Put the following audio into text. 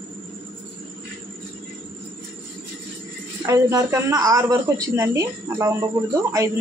5.5 కన్నా 6 వరకు వచ్చిందండి, అలా ఉండకూడదు. 5.